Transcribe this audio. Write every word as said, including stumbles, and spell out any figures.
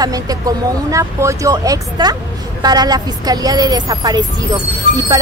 Como un apoyo extra para la Fiscalía de Desaparecidos y para